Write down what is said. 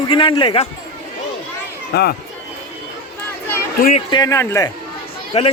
दोघींना आणलंय का? हां, तू एकट्याने आणलंय.